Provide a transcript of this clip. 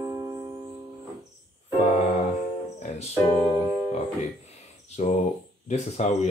Fa and so. Okay, so this is how we